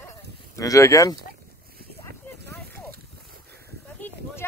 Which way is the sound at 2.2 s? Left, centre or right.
Left.